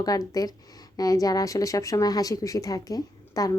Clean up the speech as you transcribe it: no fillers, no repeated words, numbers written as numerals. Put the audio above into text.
ব্লগারদের, যারা আসলে সবসময় হাসি খুশি থাকে তার।